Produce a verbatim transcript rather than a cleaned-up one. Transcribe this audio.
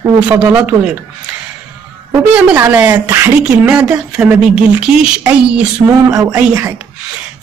وفضلات وغيره، وبيعمل على تحريك المعدة، فما بيجيلكيش اي سموم أو اي حاجة.